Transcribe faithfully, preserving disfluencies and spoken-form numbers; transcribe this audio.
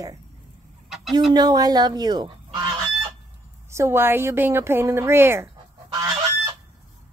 You know I love you. So why are you being a pain in the rear?